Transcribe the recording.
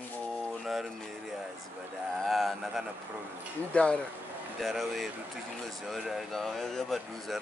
Ngoona ari muareas, but haana kana problem. Mudhara. Mudhara wedu, tichingoziva Kuti akauya padhuze.